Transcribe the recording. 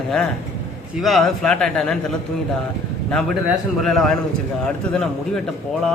Siva flat ஆகிட்டானேன்னு தெரியல, தூங்கிட்டான். நான் போயிட்டு ரேஷன் பொருள் எல்லாம் வாங்கிட்டு வந்து வச்சிருக்கேன். அடுத்தது நான் முடி வெட்ட போகலாம்.